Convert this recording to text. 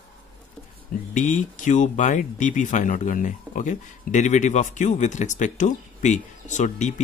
dQ by dP find out गर्ने। Okay, derivative of Q with respect to P. So dP.